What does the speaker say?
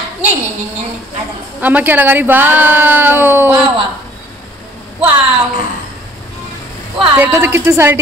नहीं नहीं नहीं नहीं। अम्मा क्या लगा रही? वाह वाह वाह वाह। तेरे को तो कितने सारे।